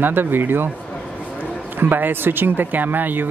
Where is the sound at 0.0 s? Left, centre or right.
Right.